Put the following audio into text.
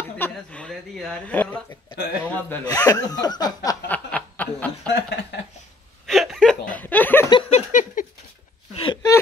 ඉතින් සුවඳ ඇති කියලා හරිද කරලා කොහොමද බැලුවා.